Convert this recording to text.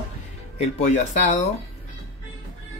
El pollo asado.